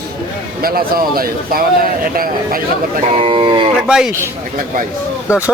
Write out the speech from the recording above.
মেলা চাওয়া যায়, চাওয়া না, এটা 22,000 টাকা। 1,22,000। 1,22,000। দর্শক।